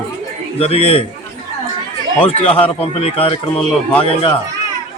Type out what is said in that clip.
జరిగే పౌష్టికాహార పంపిణీ కార్యక్రమంలో భాగంగా.